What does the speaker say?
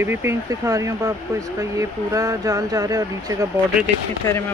भी पिंक दिखा रही हूँ आपको, इसका ये पूरा जाल जा रहा है और नीचे का बॉर्डर देखें, ठहरे मैं।